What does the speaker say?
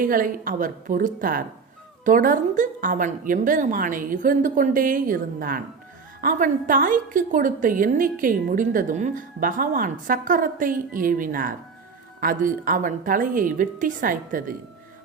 அவர் பொறுத்தார். தொடர்ந்து அவன் எம்பெருமானை இகழ்ந்து கொண்டே இருந்தான். அவன் தாய்க்கு கொடுத்த எண்ணிக்கை முடிந்ததும் பகவான் சக்கரத்தை ஏவினார். அது அவன் தலையை வெட்டி சாய்த்தது.